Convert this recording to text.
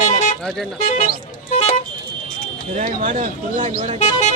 ರಾಜಣ್ಣ. ಸರಿಯಾಗಿ ಮಾಡು, ಫುಲ್ಲಾಗಿ ನೋಡಕ್ಕೆ.